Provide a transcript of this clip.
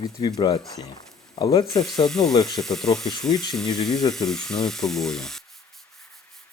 Від вібрації. Але це все одно легше та трохи швидше, ніж різати ручною пилою.